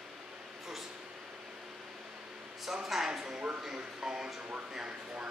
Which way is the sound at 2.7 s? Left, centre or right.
Centre.